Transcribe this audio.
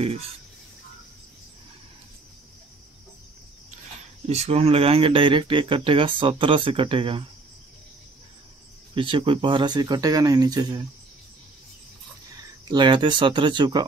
इसको हम लगाएंगे डायरेक्ट, ये कटेगा 17 से कटेगा, पीछे कोई पहरा से कटेगा नहीं, नीचे से लगाते 17 चौका।